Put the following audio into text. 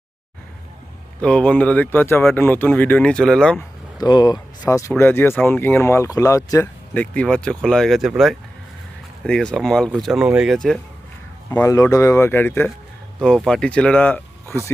তো বন্ধুরা দেখতে পাচ্ছ আবার একটা নতুন ভিডিও নিয়ে চলে এলাম। তো শাসপুরে আজকে সাউন্ড কিংয়ের মাল খোলা হচ্ছে, দেখতেই পাচ্ছ খোলা হয়ে গেছে প্রায়। এদিকে সব মাল গোছানো হয়ে গেছে, মাল লোড হবে এবার গাড়িতে। তো পার্টি ছেলেরা খুশি।